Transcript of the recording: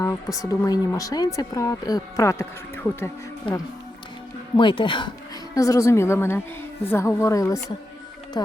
В посудомийній машинці прати, кажу, тьфу ти, мити. Ну, зрозуміло мене, заговорилися.